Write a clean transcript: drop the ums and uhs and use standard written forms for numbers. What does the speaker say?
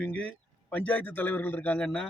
இங்கு பஞ்சாயத்து தலைவர்கள் இருக்காங்கன்னா.